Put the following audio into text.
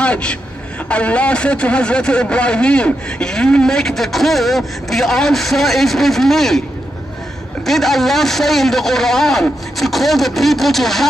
Hajj. Allah said to Hazrat Ibrahim, you make the call, the answer is with me. Did Allah say in the Quran to call the people to Hajj?